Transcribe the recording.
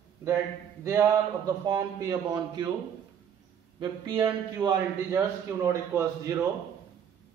That they are of the form p upon q, where p and q are integers, q naught equals 0.